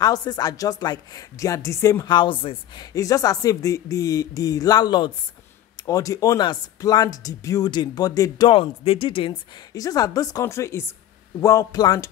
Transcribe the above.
Houses are just like they are the same houses. It's just as if the landlords or the owners planned the building, but they don't. They didn't. It's just that this country is well planned.